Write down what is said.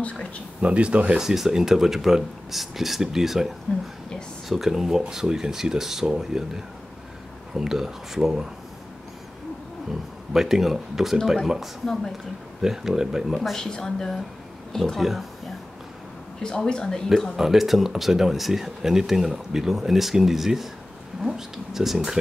Scratching. Now this dog has this intervertebral slip disc, right? Yes. So cannot walk, so you can see the sore here, there, from the floor. Biting or not? Looks like bite marks. Not biting. There, look like bite marks. But she's on the e-collar. No, here. Yeah. She's always on the e-collar. Let's turn upside down and see anything or not below. Any skin disease? No skin. Just in